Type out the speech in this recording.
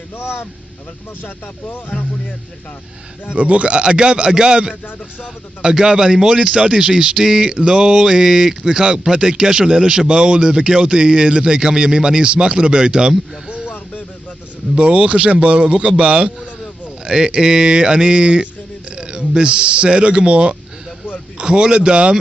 נועם, אבל כמו שאתה פה, אנחנו נהיה אצלך. אגב, אני מאוד הצטערתי שאשתי לא לקחה פרטי קשר לאלה שבאו לבקר אותי לפני כמה ימים, אני אשמח לדבר איתם. יבואו הרבה בעזרת השם. ברוך השם, ברוך הבא. אני בסדר גמור. כל אדם.